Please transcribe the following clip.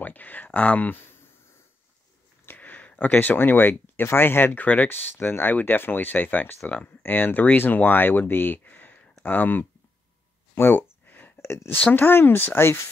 Okay, so anyway, if I had critics, then I would definitely say thanks to them. And the reason why would be, well, sometimes I